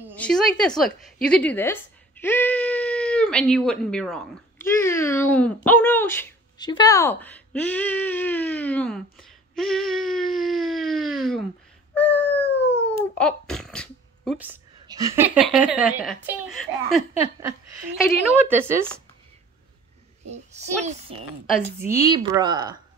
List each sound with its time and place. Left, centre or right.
0.1 s a woman's voice: centre
9.6 s a sound: centre
12.9 s a child's voice: centre
20.2 s a child's voice: right
21.7 s speech: centre